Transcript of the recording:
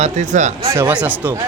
मातेचा सहवास असतो.